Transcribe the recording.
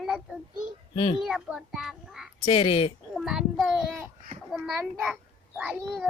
தூக்கி கீழே போட்டாங்க. சரி. உங்க மண்டை வலி.